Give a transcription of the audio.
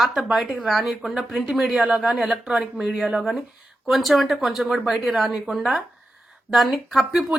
వార్త బయటికి రానియకుండా ప్రింట్ మీడియాలో కానీ ఎలక్ట్రానిక్ మీడియాలో కానీ కొంచెం అంటే కొంచెం కూడా బయటికి రానియకుండా దాన్ని కప్పి.